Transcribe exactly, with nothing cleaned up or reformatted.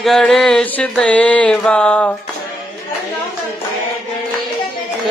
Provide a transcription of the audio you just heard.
Ganesh Deva.